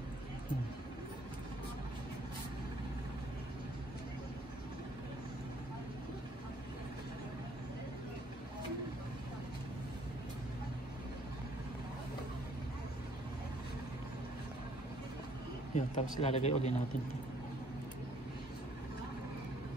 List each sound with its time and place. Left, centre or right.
15.7 s speech: centre